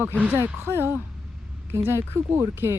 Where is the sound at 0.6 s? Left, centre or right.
Right.